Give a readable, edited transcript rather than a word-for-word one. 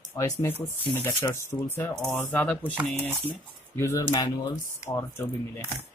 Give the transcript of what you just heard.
और इसमें कुछ SIM ejector tools है और ज़्यादा कुछ नहीं है इसमें, यूज़र मैनुअल्स और जो भी मिले हैं।